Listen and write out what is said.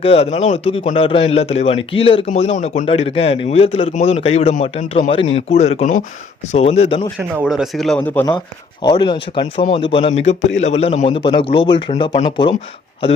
அதனால உன்னை தூக்கி கொண்டாடுறேன் இல்லை தலைவா, நீ கீழே இருக்கும்போது நான் உன்னை கொண்டாடி இருக்கேன், நீ உயரத்தில் இருக்கும்போது உன்னை கைவிட மாட்டேன்ற மாதிரி நீங்கள் கூட இருக்கணும். ஸோ வந்து தனுஷ் அண்ணாவோட ரசிகர்களாக வந்து பண்ணால் ஆடியோ லான்ச்சை கன்ஃபார்மாக வந்து பண்ணால் மிகப்பெரிய லெவலில் நம்ம வந்து பண்ணால் குளோபல் ட்ரெண்டாக பண்ண போகிறோம். அது.